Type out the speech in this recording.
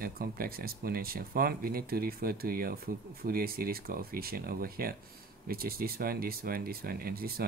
A complex exponential form, we need to refer to your Fourier series coefficient over here, which is this one, this one, this one, and this one.